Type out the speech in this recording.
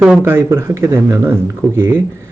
회원가입을 하게 되면은 거기